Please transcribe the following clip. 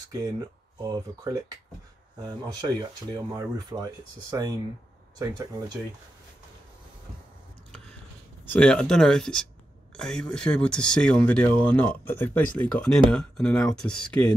Skin of acrylic. I'll show you actually on my Rooflite. It's the same technology. So yeah, I don't know if you're able to see on video or not, but they've basically got an inner and an outer skin.